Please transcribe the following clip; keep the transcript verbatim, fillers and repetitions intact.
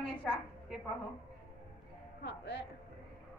Esa, ¿qué pasó? A ver.